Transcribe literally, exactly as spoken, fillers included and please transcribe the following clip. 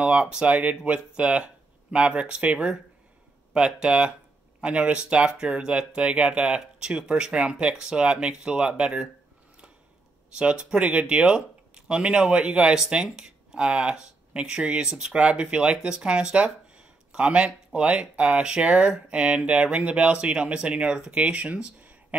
Lopsided with the Mavericks' favor, but uh, I noticed after that they got uh, two first-round picks, so that makes it a lot better. So it's a pretty good deal. Let me know what you guys think. Uh, make sure you subscribe if you like this kind of stuff. Comment, like, uh, share, and uh, ring the bell so you don't miss any notifications.